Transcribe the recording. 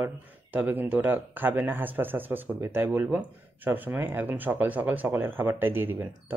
তবে কিন্তু ওরা খাবে না, হাঁসফাঁস হাঁসফাঁস করবে। তাই বলবো সবসময় একদম সকাল সকাল সকালের খাবারটাই দিয়ে দিবেন।